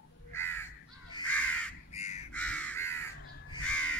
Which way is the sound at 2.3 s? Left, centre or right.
Centre.